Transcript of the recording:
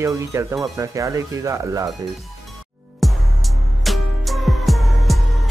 होगी। चलता हूँ, अपना ख्याल रखिएगा, अल्लाह हाफिज़।